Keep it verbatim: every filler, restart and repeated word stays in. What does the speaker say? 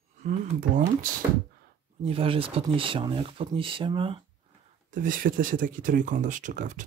Hmm, błąd, ponieważ jest podniesiony. Jak podniesiemy, to wyświetla się taki trójkąt ostrzegawczy.